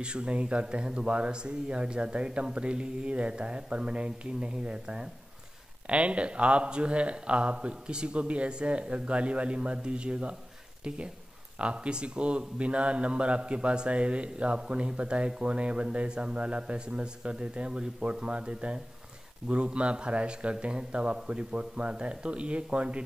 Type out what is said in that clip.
Issue नहीं करते हैं दोबारा से, ये हट जाता है, टेम्परेली ही रहता है, परमानेंटली नहीं रहता है। एंड आप जो है आप किसी को भी ऐसे गाली वाली मत दीजिएगा, ठीक है। आप किसी को बिना नंबर आपके पास आए हुए, आपको नहीं पता है कौन है ये बंदा, ये सामने वाला, आप SMS कर देते हैं, वो रिपोर्ट मार देता है। ग्रुप में आप हराश करते हैं तब आपको रिपोर्ट मारता है। तो ये क्वांटिटी।